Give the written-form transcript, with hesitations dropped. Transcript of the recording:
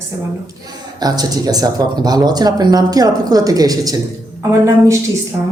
ভালো। আচ্ছা ঠিক আছে আপু, আপনি ভালো আছেন। আপনার নাম কি আর আপনি কোথা থেকে এসেছেন? আমার নাম মিষ্টি ইসলাম।